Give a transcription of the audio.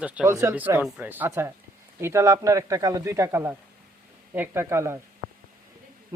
Wholesale discount price. আচ্ছা, এটা হলো আপনার একটা কালার, দুইটা কালার, একটা কালার।